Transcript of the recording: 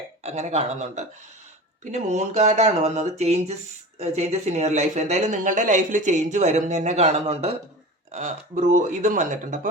അങ്ങനെ കാണുന്നുണ്ട്. പിന്നെ മൂൺ കാർഡാണ് വന്നത്. Changes in your life. എന്തായാലും നിങ്ങളുടെ ലൈഫിൽ ചേഞ്ച് വരും എന്ന് തന്നെ കാണുന്നുണ്ട്. ഇതും വന്നിട്ടുണ്ട്. അപ്പോൾ.